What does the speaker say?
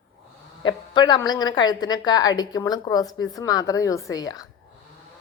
എപ്പോഴും നമ്മളിങ്ങനെ കഴുത്തിനൊക്കെ അടിക്കുമ്പോഴും cross piece മാത്രം യൂസ് ചെയ്യുക.